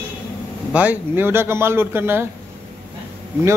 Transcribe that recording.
भाई नोएडा का माल लोड करना है।